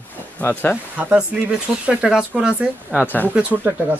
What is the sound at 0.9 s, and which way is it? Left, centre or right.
Speech, centre.